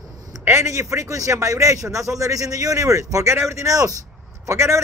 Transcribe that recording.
Energy, frequency, and vibration. That's all there is in the universe. Forget everything else. Forget everything.